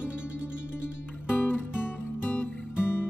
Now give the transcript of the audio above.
(no speech)